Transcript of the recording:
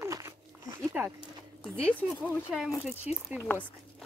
Итак, здесь мы получаем уже чистый воск.